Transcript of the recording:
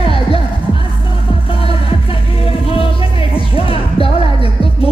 Yeah. Anh yêu em hơn cái ngày hôm qua. Đó là những ước muốn.